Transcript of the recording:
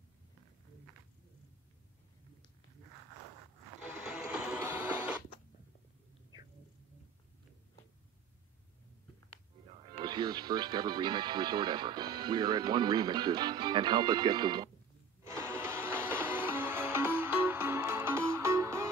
Was here's first ever remix resort ever. We are at 1 remixes, and help us get to 1.